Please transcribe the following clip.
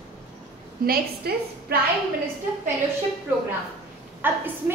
Next is Prime Minister Fellowship Programme. अब इसमें